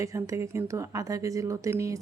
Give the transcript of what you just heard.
এখান থেকে কিন্তু আধা কেজি লতি নিয়েছি।